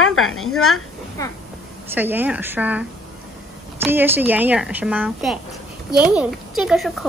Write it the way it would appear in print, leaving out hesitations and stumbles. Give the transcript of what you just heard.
本呢是吧？嗯。小眼影刷，这些是眼影是吗？对，眼影这个是口。